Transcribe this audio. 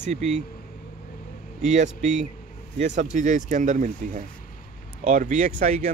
ECP, ESP, ये सब चीज़ें इसके अंदर मिलती हैं। और VXI के।